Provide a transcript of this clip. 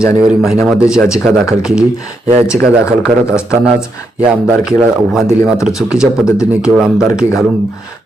जानेवारी महिन्यामध्येच याचिका दाखल केली. या याचिका दाखल करत असतानाच या आमदारकीला आव्हान दिले, मात्र चुकीच्या पद्धतीने केवळ आमदारकी घालून.